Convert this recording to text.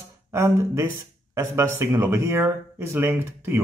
and this SBUS signal over here is linked to